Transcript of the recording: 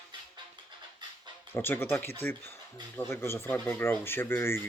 Dlaczego taki typ? Dlatego, że Freiburg grał u siebie i